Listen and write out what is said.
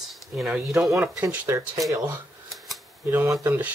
You know, you don't want to pinch their tail. You don't want them to